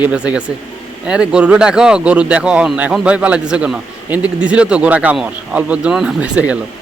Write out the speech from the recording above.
বেঁচে গেছে। আরে গরুটা দেখো, গরু দেখো, এখন ভয় পালাইতেছে কেন? এদিকে দিছিল তো গোড়া কামড়, অল্পর জন্য না বেঁচে গেল।